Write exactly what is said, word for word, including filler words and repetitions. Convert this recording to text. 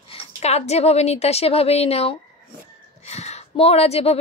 কাজ যেভাবে নিতা সেভাবেই নাও, মহড়া যেভাবে।